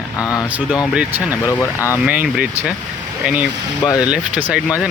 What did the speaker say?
આ સુદામા બ્રિજ છે ને, બરોબર, આ મેઇન બ્રિજ છે. એની લેફ્ટ સાઈડમાં છે.